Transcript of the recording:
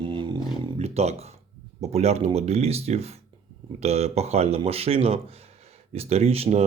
Літак популярний моделістів, та епохальна машина, історична.